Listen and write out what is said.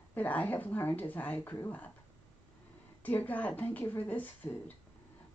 that I have learned as I grew up. Dear God, thank you for this food.